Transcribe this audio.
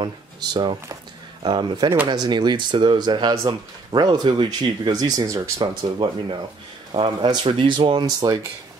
So if anyone has any leads to those that has them relatively cheap, because these things are expensive, let me know. As for these ones, like,